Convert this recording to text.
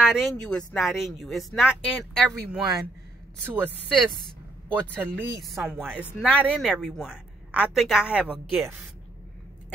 Not in you, it's not in you. It's not in everyone to assist or to lead someone. It's not in everyone. I think I have a gift.